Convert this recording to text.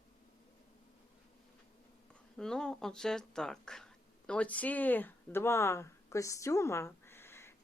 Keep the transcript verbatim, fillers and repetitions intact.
Ну, оце так. Оці два костюма.